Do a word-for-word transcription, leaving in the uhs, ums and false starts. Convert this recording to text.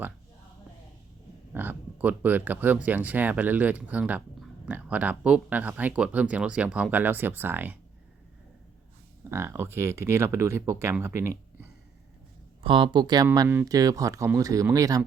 ก่อน นะครับ กดเปิดกับเพิ่มเสียงแช่ไปเรื่อยๆจนเครื่องดับนะพอดับปุ๊บนะครับ ให้กดเพิ่มเสียงลดเสียงพร้อมกันแล้วเสียบสาย อ่าโอเค ทีนี้เราไปดูที่โปรแกรมครับทีนี้ พอโปรแกรมมันเจอพอร์ตของมือถือมันก็จะทำ